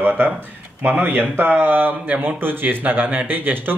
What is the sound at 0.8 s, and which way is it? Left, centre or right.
Speech, right.